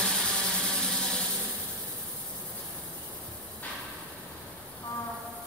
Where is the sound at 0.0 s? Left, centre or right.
Centre.